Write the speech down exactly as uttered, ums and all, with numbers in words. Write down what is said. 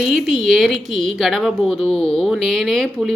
రీతి ఏరికి గడవబోదు నేనే పులి.